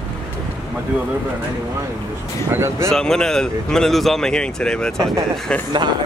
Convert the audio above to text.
I'm gonna do a little bit of 91 and just. So I'm gonna lose all my hearing today, but it's all good. Nah.